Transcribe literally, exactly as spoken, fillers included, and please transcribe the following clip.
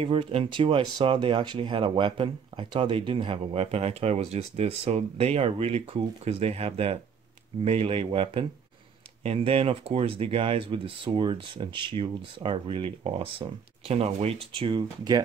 Until I saw they actually had a weapon. I thought they didn't have a weapon. I thought it was just this. So they are really cool because they have that melee weapon. And then of course the guys with the swords and shields are really awesome. Cannot wait to get